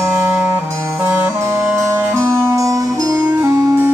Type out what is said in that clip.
(no speech)